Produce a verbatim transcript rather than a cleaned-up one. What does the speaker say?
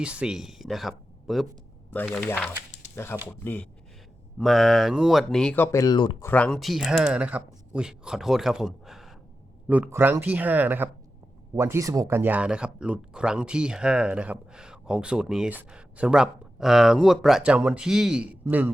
สี่นะครับปึ๊บมายาวๆนะครับผมนี่ มางวดนี้ก็เป็นหลุดครั้งที่ห้านะครับอุ้ยขอโทษครับผม หลุดครั้งที่ห้านะครับ วันที่ สิบหก กันยานะครับ หลุดครั้งที่ห้านะครับ ของสูตรนี้สำหรับงวดประจำวันที่ หนึ่ง